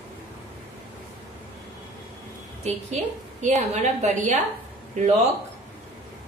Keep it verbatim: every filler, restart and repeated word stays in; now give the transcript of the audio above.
देखिए ये हमारा बढ़िया लॉक।